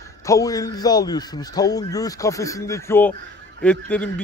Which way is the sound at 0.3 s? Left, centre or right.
Centre.